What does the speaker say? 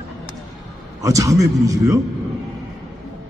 아, 자매분이시래요?